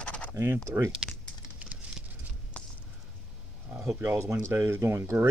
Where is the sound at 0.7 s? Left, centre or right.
Right.